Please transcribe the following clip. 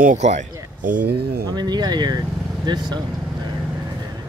More quiet. Yes. Oh. I mean, you got your. There's some that are energetic.